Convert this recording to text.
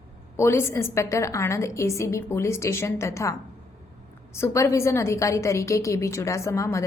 Police inspector, Anand ACB police station તથા supervision અધિકારી તરીકે કેબી ચુડાસમા. મદદ.